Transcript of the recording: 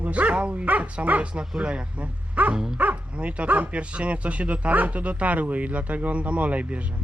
Stał i tak samo jest na tulejach, nie? No i to tam pierścienie, co się dotarły, to dotarły i dlatego on tam olej bierze.